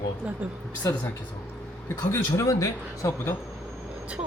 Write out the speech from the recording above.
나도. 비싸다 생각해서. 근데 가격이 저렴한데? 생각보다?